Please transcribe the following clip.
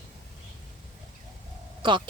เกาะ